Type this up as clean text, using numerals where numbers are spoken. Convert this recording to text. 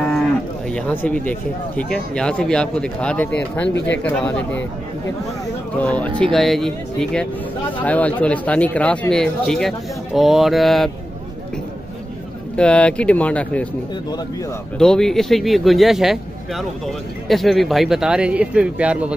यहाँ से भी देखें, ठीक है, यहाँ से भी आपको दिखा देते हैं, थन भी चेक करवा देते हैं, ठीक है। तो अच्छी गाय है जी, ठीक है, साहिवाल चोलिस्तानी क्रॉस में है, ठीक है। और की डिमांड रखनी उसमें? 2,20,000। दो भी, इसमें भी गुंजाइश है, इसमें भी भाई बता रहे हैं जी, इसमें भी प्यार मोहब्बत।